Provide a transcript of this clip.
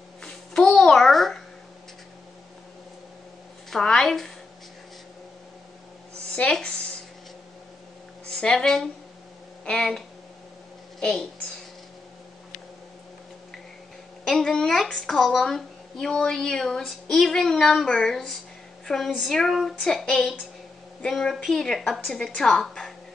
4, 5, 6, 7, and 8. In the next column, you will use even numbers from 0 to 8, then repeat it up to the top.